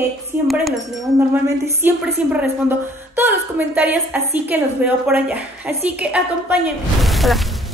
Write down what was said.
Siempre los leo, normalmente siempre, siempre respondo todos los comentarios, así que los veo por allá. Así que acompáñenme. Hola.